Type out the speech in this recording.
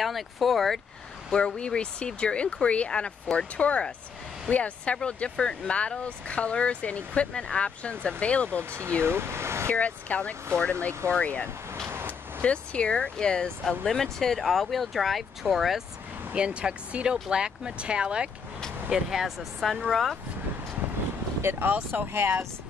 Skalnek Ford, where we received your inquiry on a Ford Taurus. We have several different models, colors, and equipment options available to you here at Skalnek Ford in Lake Orion. This here is a limited all-wheel drive Taurus in tuxedo black metallic. It has a sunroof. It also has